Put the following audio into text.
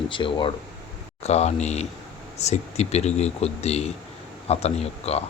కానీ శక్తి పెరిగే కొద్దీ అతని యొక్క.